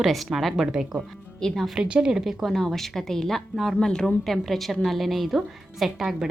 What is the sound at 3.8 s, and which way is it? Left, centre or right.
Speech, centre.